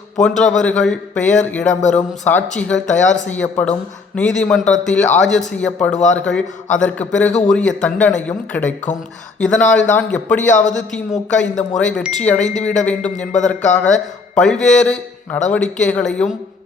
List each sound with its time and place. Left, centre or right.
0.2 s speech: centre
10.5 s a man's voice: left
11.3 s speech: centre